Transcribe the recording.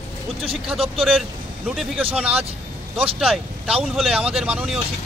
উচ্চশিক্ষা দপ্তরের নোটিফিকেশন আজ 10টায় টাউন হলে আমাদের মাননীয় শিক্ষা।